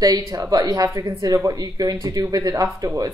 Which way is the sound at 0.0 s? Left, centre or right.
Right.